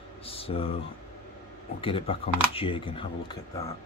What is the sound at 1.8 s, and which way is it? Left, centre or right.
Speech, centre.